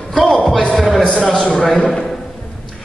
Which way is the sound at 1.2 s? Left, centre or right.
Left.